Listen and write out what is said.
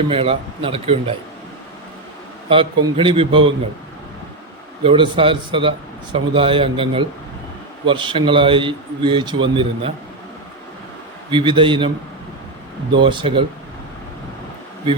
മേള നടക്കുകയുണ്ടായി. ആ കൊങ്കണി വിഭവങ്ങൾ ഗൗഡസാരസ്വത സമുദായ അംഗങ്ങൾ വർഷങ്ങളായി ഉപയോഗിച്ചു വന്നിരുന്ന വിവിധ ഇനം ദോശകൾ.